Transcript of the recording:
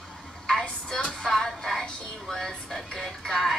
I still thought that he was a good guy.